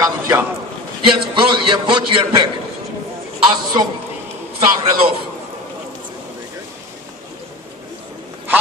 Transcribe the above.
Եւ ոչ երբեք Աստծո ծաղրելով։